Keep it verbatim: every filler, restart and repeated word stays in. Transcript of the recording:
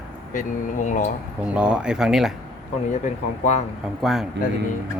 เป็นวงล้อ วงล้อไอ้ฝั่งนี้ล่ะ ตรงนี้จะเป็นความกว้าง ความกว้าง แล้วทีนี้